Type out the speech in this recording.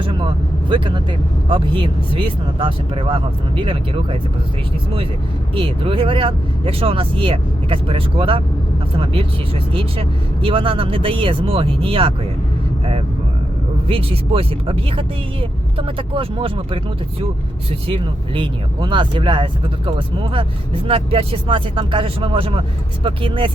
Можемо виконати обгін, звісно, надавши перевагу автомобілям, які рухаються по зустрічній смузі. І другий варіант, якщо у нас є якась перешкода, автомобіль чи щось інше, і вона нам не дає змоги ніякої в інший спосіб об'їхати її, то ми також можемо перетнути цю суцільну лінію. У нас з'являється додаткова смуга, знак 5.16 нам каже, що ми можемо спокійнесенько.